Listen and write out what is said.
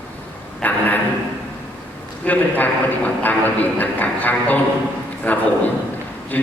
ดังนั้น เพื่อเป็นการปฏิบัติตามระเบียบดังกล่าวข้างต้นกระผม